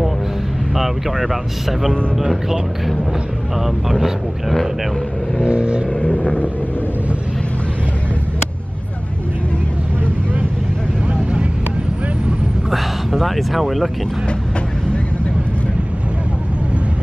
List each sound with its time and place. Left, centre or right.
0.7 s speech: centre
5.5 s vehicle: right
6.0 s vehicle: left
12.7 s speech: centre